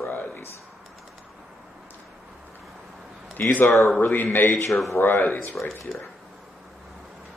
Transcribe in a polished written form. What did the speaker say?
Varieties. These are really major varieties right here.